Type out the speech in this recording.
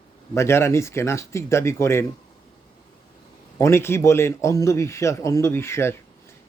বা যারা নিজকে নাস্তিক দাবি করেন, অনেকেই বলেন অন্ধবিশ্বাস, অন্ধবিশ্বাস।